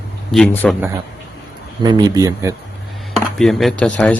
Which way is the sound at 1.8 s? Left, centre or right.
Centre.